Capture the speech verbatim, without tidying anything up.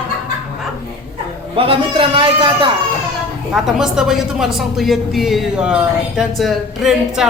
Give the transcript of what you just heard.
बघा मित्रांनो, ऐका आता. आता मस्त पैकी तुम्हाला सांगतो एक ती अं, त्यांचं ट्रेंड चालू.